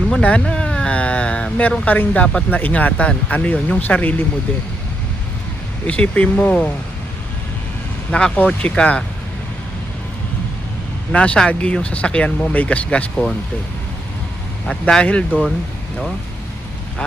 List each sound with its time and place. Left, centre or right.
0.1 s a sound: centre
1.8 s speech: centre
5.9 s speech: centre
8.1 s speech: centre
11.1 s speech: centre
14.7 s speech: centre